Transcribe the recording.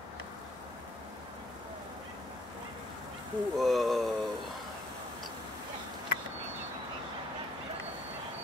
Whoa.